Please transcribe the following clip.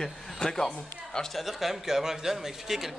D'accord, bon. Alors je tiens à dire quand même qu'avant la vidéo, elle m'a expliqué qu'elle